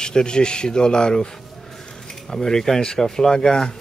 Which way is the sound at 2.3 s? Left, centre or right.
Centre.